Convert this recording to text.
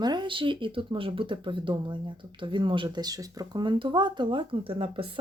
Мережі, і тут може бути повідомлення. Тобто він може десь щось прокоментувати, лайкнути, написати.